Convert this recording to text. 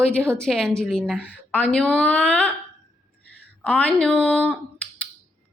ওই যে হচ্ছে অ্যাঞ্জেলিনা। অনু, অনু।